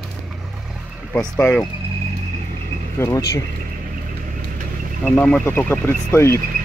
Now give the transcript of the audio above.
Поставил. Короче, а нам это только предстоит.